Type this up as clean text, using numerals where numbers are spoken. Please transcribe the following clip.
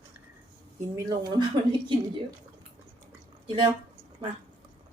กินไม่ลงแล้ววันนี้กินเยอะ กินแล้ว มา